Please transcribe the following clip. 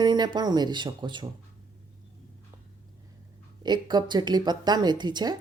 પણ ઉમેરી શકો છો. 1 કપ જેટલી પત્તા મેથી છે.